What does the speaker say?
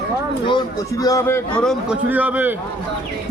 কচুরি হবে, গরম কচুরি হবে।